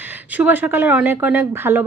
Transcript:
শুভ সকালের অনেক অনেক ভালো।